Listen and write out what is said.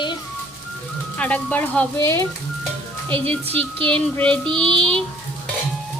আর একবার হবে। এই যে চিকেন রেডি।